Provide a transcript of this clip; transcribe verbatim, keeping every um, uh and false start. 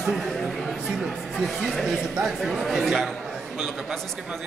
Sí, sí existe ese taxi, ¿no? Claro, pues lo que pasa es que más bien